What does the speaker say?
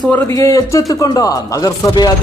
ವರದಿಗೆ ಎಚ್ಚೆತ್ತುಕೊಂಡ ನಗರಸಭೆ.